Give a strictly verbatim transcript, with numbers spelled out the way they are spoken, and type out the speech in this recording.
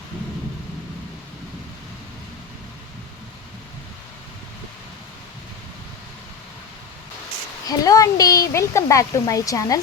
Hello అండి, welcome back to my channel.